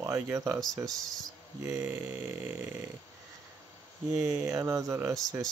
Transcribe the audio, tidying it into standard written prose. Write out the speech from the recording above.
I get assist. Yay. Yay, another assist.